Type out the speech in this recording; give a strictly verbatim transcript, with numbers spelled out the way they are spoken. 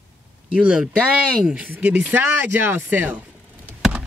You little things. Get beside yourself.